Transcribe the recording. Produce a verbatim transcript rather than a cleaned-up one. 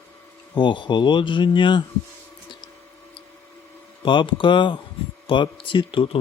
Охолодження. Папка в папці тут.